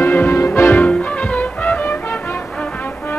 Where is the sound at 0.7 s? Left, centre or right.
Left.